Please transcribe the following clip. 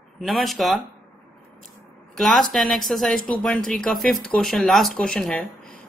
नमस्कार, class 10 exercise 2.3 का fifth question, last question है।